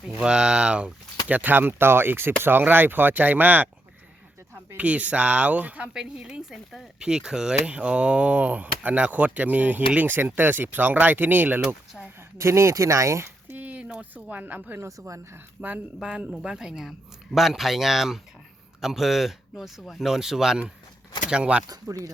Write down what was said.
ว้าว จะทำต่ออีก 12 ไร่พอใจมาก จะทำเป็น พี่สาว จะทำเป็น healing center พี่เขย โอ้อนาคตจะมี Healing Center 12 ไร่ที่นี่เหรอลูก ใช่ค่ะ ที่นี่ที่ไหน ที่โนนสุวรรณอำเภอโนนสุวรรณค่ะ บ้านหมู่บ้านไผ่งาม บ้านไผ่งาม ค่ะ อำเภอ โนนสุวรรณ โนนสุวรรณ จังหวัด บุรี